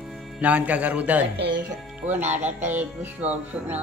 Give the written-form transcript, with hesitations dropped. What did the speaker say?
Nangan ka garuden. Una, datay fishball, na.